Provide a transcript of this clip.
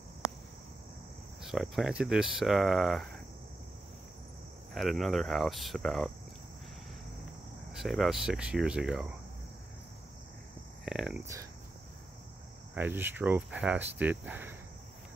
So I planted this at another house about, say about 6 years ago, and I just drove past it.